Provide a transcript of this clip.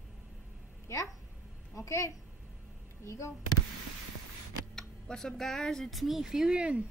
Yeah? Okay. Here you go. What's up, guys? It's me, Fusion.